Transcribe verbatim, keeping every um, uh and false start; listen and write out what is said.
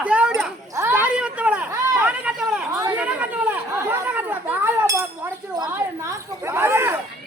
தேவடியா, தாடி வத்தவள, பானை கட்டவள, ஈன கட்டவள, சோத கட்டவள, வாய பா- உடைச்சிரு, வாய நாக்கு.